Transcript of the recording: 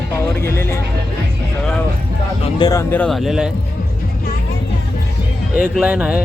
Power गेलेले, सगळा अंधेरा अंधेरा झालेला आहे. एक लाईन आहे.